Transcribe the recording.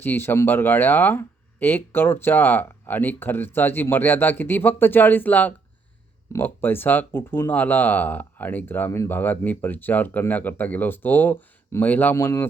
100 गाड्या 1 करोडच्या आणि खर्चाची मर्यादा किती? फक्त 40 लाख. मग पैसा कुठून आला? आणि ग्रामीण भागात मी प्रचार करण्याकरता गेलो असतो, महिला मन.